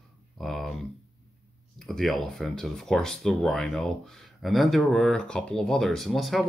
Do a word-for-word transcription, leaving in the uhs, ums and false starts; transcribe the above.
Um, the elephant, and of course the rhino. And then there were a couple of others. And let's have